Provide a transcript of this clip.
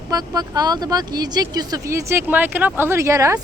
Bak bak aldı bak, yiyecek Yusuf, yiyecek. Minecraft alır yer ha.